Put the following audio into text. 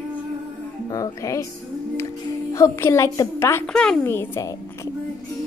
Okay. Hope you like the background music.